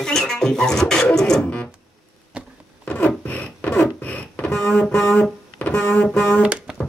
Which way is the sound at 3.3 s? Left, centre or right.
Left.